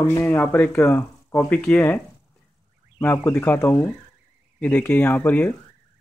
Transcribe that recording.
हमने यहाँ पर एक कॉपी किए हैं, मैं आपको दिखाता हूँ। ये देखिए यहाँ पर ये।